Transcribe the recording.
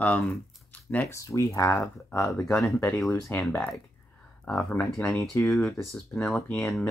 Next we have The Gun in Betty Lou's Handbag from 1992. This is Penelope Ann.